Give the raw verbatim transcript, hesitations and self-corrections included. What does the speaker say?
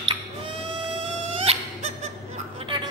(no speech)